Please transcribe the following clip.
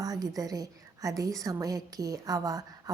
ಆಗಿದ್ದರೆ ಅದೇ ಸಮಯಕ್ಕೆ ಅವ.